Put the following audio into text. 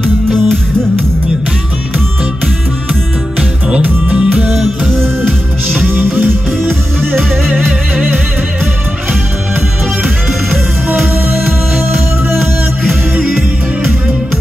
넘어가면 엄밀하게 시는데 뭐가 그리.